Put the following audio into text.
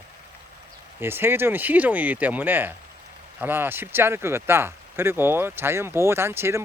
예, 세계적으로 희귀종이기 때문에 아마 쉽지 않을 것 같다. 그리고 자연보호단체 이런